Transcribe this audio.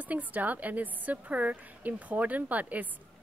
Stuff, and it's super important, but it's